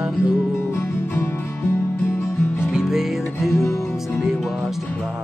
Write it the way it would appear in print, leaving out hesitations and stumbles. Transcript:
I know. We pay the dues and they watch the clock.